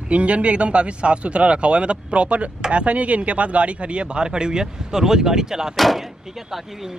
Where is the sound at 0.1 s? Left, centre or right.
Right; by 5.7 s centre.